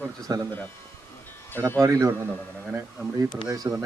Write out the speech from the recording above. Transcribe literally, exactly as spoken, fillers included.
കുറച്ച് സ്ഥലം തരാം, എടപ്പാടിയിൽ ഒരെണ്ണം തുടങ്ങണം. അങ്ങനെ നമ്മുടെ ഈ പ്രദേശത്ത്.